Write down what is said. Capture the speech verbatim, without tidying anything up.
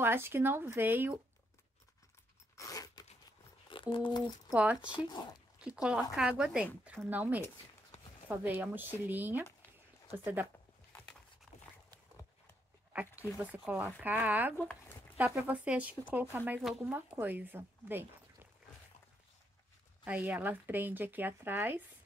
Acho que não veio o pote que coloca água dentro, não mesmo. Só veio a mochilinha, você dá... Aqui você coloca a água, dá pra você, acho que, colocar mais alguma coisa dentro. Aí ela prende aqui atrás.